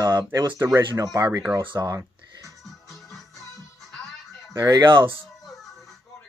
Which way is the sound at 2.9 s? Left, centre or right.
Centre.